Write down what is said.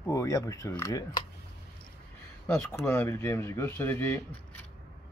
Bu yapıştırıcı nasıl kullanabileceğimizi göstereceğim.